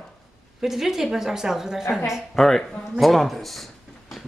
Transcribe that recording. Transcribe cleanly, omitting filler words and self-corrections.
We have to videotape ourselves with our phones. Okay. All right, hold on. This.